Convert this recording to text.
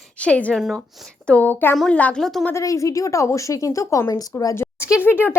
সেই জন্য। তো কেমন লাগলো তোমাদের এই ভিডিওটা অবশ্যই কিন্তু কমেন্টস করো। আর আজকের ভিডিওটা।